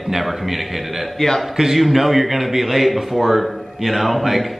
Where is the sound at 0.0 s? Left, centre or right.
Centre.